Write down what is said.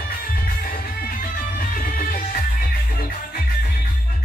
(no speech)